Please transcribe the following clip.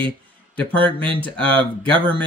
Department of Government.